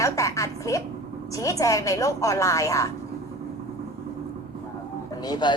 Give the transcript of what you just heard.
แต่อัดคลิปชี้แจงในโลกออนไลน์ค่ะ วันนี้พระ